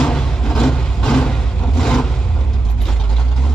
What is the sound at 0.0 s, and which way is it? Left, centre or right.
Music, centre.